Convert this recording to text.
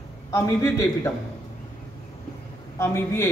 अमीबी tapetum, अमीबी।